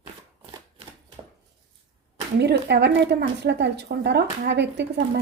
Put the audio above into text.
మీరు ఎవరినైతే మనసులో తలుచుకుంటారో ఆ వ్యక్తికి సంబంధించి.